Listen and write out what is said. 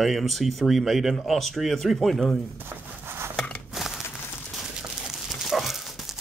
AMC3 made in Austria, 3.9.